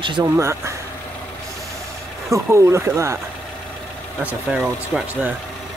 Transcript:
Is on that. Oh, look at that. That's a fair old scratch there.